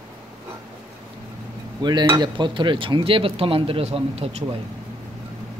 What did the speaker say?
원래는 이제 버터를 정제버터 만들어서 하면 더 좋아요.